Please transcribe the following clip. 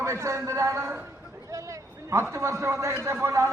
വെച്ചത് എന്തിനാണ്? 10 വർഷം അദ്ദേഹത്തെ പോലെ.